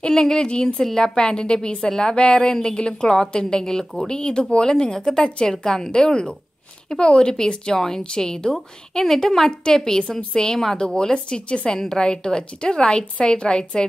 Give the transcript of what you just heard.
ഇല്ലെങ്കിൽ ജീൻസ് ഇല്ല, പാൻറ്റിന്റെ പീസല്ല, വേറെ എന്തെങ്കിലും ക്ലോത്ത് ഉണ്ടെങ്കിൽ കൂടി ഇതുപോലെ നിങ്ങൾക്ക് തച്ചെടുക്കാവുന്നതേ ഉള്ളൂ. ഇപ്പോൾ ഒരു പീസ് ജോയിൻ ചെയ്തു. എന്നിട്ട് മറ്റേ പീസും സെയിം അതുപോലെ സ്റ്റിച്ച് സെൻറ്ററായിട്ട് വെച്ചിട്ട് right side right side.